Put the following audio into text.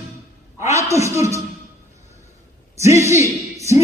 あと一人、ぜひ。